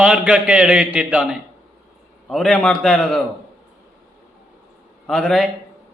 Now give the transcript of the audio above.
ಮಾರ್ಗಕ್ಕೆ ಎಳೆಯುತ್ತಿದ್ದಾನೆ. ಅವರೇ ಮಾಡ್ತಾ ಇರೋದು. ಆದರೆ.